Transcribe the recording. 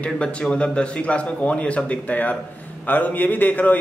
बच्चे हो, मतलब 10वीं क्लास में कौन ये सब देखता है यार। अगर तुम ये भी देख रहे हो।